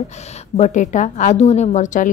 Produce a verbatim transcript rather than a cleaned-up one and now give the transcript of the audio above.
બટેટા, આદુ અને મરચાં.